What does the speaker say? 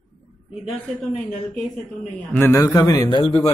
इधर से तो नहीं, नलके से तो नहीं आता। नहीं, नल का भी नहीं, नल भी।